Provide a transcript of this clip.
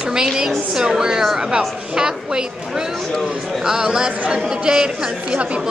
Remaining, so we're about halfway through. Last check of the day to kind of see how people